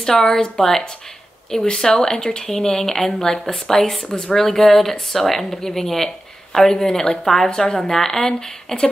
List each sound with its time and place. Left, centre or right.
0.0 s a woman's voice: centre
2.2 s a woman's voice: centre
4.5 s a woman's voice: centre